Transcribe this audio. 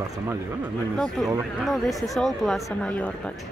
Plaza Mayor. I mean, No, no, this is all Plaza Mayor, but.